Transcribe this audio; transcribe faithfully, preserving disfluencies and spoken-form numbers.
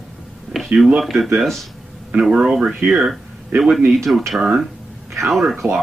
If you looked at this and it were over here, it would need to turn counterclockwise.